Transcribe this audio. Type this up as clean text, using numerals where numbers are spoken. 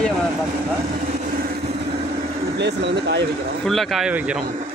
பார்த்தீங்கன்னா இந்த பிளேஸில் வந்து காய வைக்கிறோம். ஃபுல்லாக காய வைக்கிறோம்.